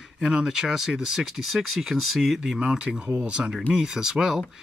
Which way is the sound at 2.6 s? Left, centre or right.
Centre.